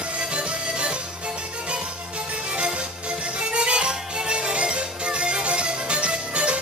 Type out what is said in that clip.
(no speech)